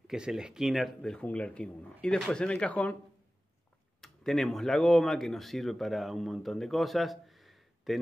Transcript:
Que es el Skinner del Jungler King 1. Y después en el cajón tenemos la goma que nos sirve para un montón de cosas.